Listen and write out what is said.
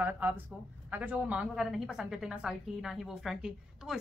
आप उसको अगर जो मांग वगैरह नहीं पसंद करते, ना साइड की ना ही वो फ्रंट की, तो वो।